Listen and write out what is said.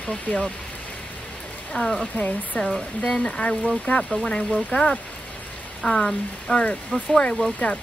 Field. Oh, okay. So then I woke up, but when I woke up, or before I woke up,